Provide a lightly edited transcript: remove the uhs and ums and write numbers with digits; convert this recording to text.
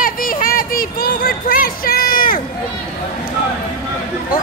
Heavy, heavy forward pressure! Or